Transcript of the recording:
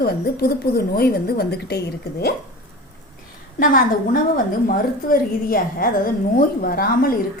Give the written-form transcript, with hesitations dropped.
வந்து புது புது நோய் வந்து வந்துக்கிட்டே இருக்குது. நம்ம அந்த உணவை வந்து மருத்துவ ரீதியாக, அதாவது நோய் வராமல் இருக்க.